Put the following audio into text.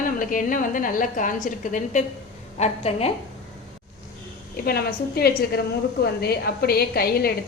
நம்மளுக்கு எண்ணெய் வந்து நல்லா காஞ்சிருக்குதுன்ட்டு அர்த்தங்க. இப்போ நம்ம சுற்றி வச்சுருக்கிற முறுக்கு வந்து அப்படியே கையில் எடுத்து.